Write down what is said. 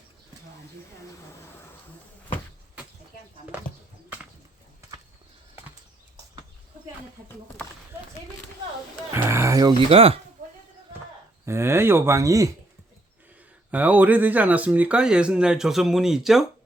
아, 여기가 예, 요 방이 오래되지 않았습니까? 옛날 조선문이 있죠?